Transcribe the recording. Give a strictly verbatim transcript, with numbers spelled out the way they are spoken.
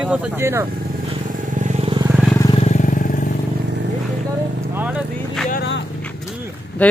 को सज्जे ना।